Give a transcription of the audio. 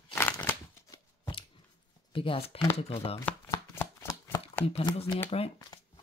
Big ass pentacle, though. Queen of Pentacles in the upright.